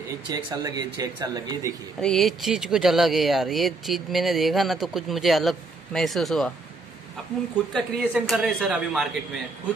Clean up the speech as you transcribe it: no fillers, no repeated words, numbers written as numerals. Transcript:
एक चेक्स अलग है, चेक्स अलग है, देखिए। अरे ये चीज कुछ अलग है यार, ये चीज मैंने देखा ना तो कुछ मुझे अलग महसूस हुआ। अपन खुद का क्रिएशन कर रहे हैं सर अभी मार्केट में, खुद।